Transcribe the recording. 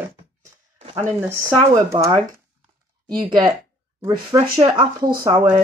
And in the sour bag, you get Refresher Apple Sour,